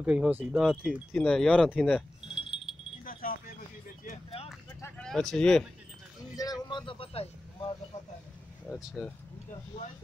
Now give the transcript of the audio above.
کئی ہوسی، 10 تھیندا ہے، 11 تھیندا ہے۔ اچھا، یہ۔ اچھا۔